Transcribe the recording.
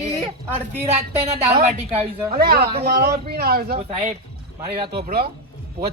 અડધી રાત એના દાળ બાટી ખાવી છે. અરે, આ તો મારો પીને આવ્યો છે. ઓ સાહેબ, મારી વાત સાંભળો.